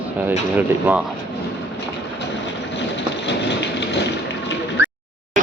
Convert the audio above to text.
જય મેલડી માં.